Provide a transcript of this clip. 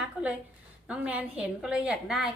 ก็เลยน้องแนนเห็นก็เลยอยากได้